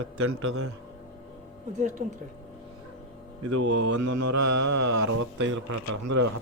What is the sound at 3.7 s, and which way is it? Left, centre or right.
Mantra, right.